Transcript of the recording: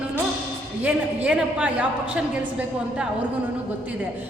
ಏನಪ್ಪ ಯಾವ ಪಕ್ಷನ ಗೆಲ್ಲಿಸ್ಬೇಕು ಅಂತ ಅವ್ರಿಗೂ ಗೊತ್ತಿದೆ.